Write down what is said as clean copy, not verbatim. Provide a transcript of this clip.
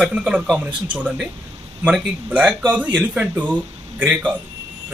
Second colour combination చూడండి, మనకి black కాదు, ఎలిఫెంట్ గ్రే కాదు.